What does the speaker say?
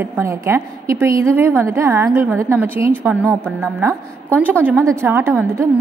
Set பண்ணியிருக்கேன். இப்போ இதுவே வந்துட்டு ஆங்கிள் வந்துட்டு நம்ம சேஞ்ச் பண்ணோம் அப்படின்னம்னா கொஞ்சம் கொஞ்சமாக அந்த சார்ட்டை வந்துட்டு.